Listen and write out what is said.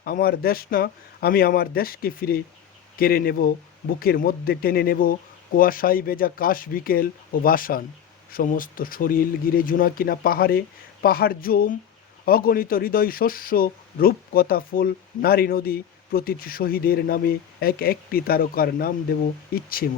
আমার দেশ না, আমি আমার দেশকে ফিরে কেড়ে নেব, বুকের মধ্যে টেনে নেব। কুয়াশায় ভেজা কাশ বিকেল ও বাসান, সমস্ত শরীর ঘিরে জোনাকিনা পাহাড়ে পাহাড় জুম, অগণিত হৃদয় শস্য, রূপকথা ফুল, নারী নদী, প্রতিটি শহীদের নামে এক একটি তারকার নাম দেব ইচ্ছে।